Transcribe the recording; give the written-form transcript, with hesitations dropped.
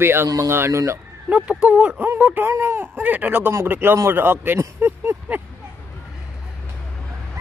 Ang mga ano na. Napaka ang bata na hindi talaga magreklamo sa akin.